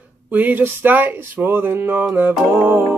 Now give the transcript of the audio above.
We just stay smoothing on that board.